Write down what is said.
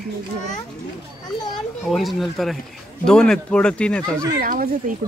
Original तर आहे. दोन आहेत पुढं, तीन आहेत अजून. आवाज येतो इकडून.